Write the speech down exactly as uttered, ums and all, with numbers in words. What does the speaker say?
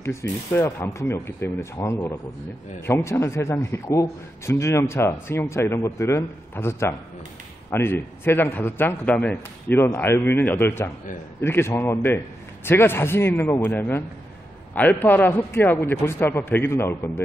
수 있어야 반품이 없기 때문에 정한 거라거든요. 네. 경차는 세 장 있고 준준형차, 승용차 이런 것들은 다섯 장. 네. 아니지, 세 장, 다섯 장, 그 다음에 이런 알브이는 여덟 장. 네. 이렇게 정한 건데, 제가 자신 있는 건 뭐냐면 알파라 흡기하고 이제 고스트 알파 배기도 나올 건데.